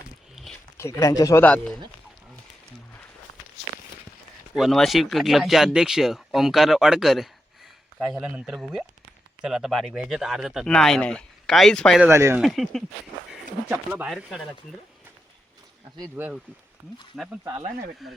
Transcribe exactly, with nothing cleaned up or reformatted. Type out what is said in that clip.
खेकड्यांच्या शोधात वनवासी क्लबचे अध्यक्ष ओमकार वाडकर. काय झालं नंतर बघूया. चल आता बारीक ह्याच्यात अर्धा तास. नाही नाही, काहीच फायदा झालेला नाही. चपला बाहेरच काढायला लागतील रे. अशी धुया होती. हं? नाही, पण चालाय नाही भेटणार.